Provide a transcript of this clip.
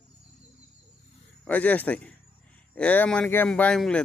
వచ్చేస్తాయి. ఏ మనకేం భయం లేదు.